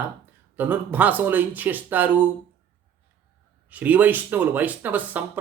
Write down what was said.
ధనుర్మాసంలో ఏం చేస్తారు? శ్రీ వైష్ణవులు వైష్ణవ.